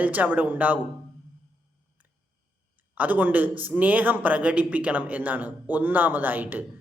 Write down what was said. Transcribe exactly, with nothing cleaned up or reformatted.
അവിടെ ഉണ്ടാകും. അതുകൊണ്ട് സ്നേഹം പ്രകടിപ്പിക്കണം എന്നാണ് ഒന്നാമതായിട്ട്.